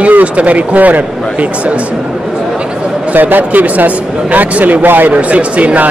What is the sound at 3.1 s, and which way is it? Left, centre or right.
A man's voice, right.